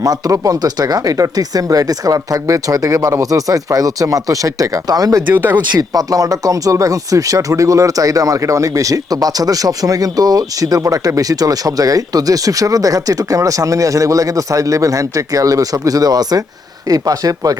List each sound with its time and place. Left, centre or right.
0.0 s speech: right
5.3 s speech: right
5.5 s speech: right